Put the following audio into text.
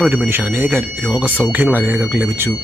ഒരു മനുഷ്യൻ, അനേക രോഗസൗഖ്യങ്ങൾ അനേകർക്ക് ലഭിച്ചു.